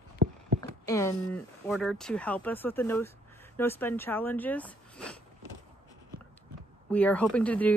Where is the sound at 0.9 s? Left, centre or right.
Centre.